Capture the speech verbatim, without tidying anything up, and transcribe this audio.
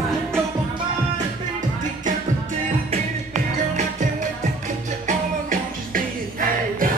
You blow my mind, decapitated. Girl, I can't wait to get you all alone, just me and you.